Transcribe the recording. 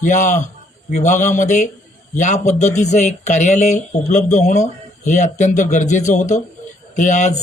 या विभागामध्ये या पद्धतीचं एक कार्यालय उपलब्ध होणं हे अत्यंत गरजेचं होतं. ते आज.